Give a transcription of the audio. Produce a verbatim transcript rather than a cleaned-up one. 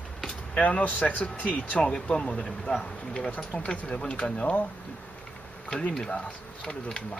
에어노스 엑스티 이천오백 번 모델입니다. 지금 제가 작동 테스트를 해보니까요, 걸립니다. 소리도 좀.